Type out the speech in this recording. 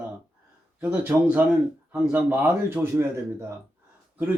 그래서 정사는 항상 말을 조심해야 됩니다. 그리고